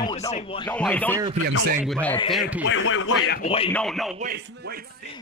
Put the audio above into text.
No, I don't. Therapy, I'm saying, would help. Therapy. Wait, no, wait.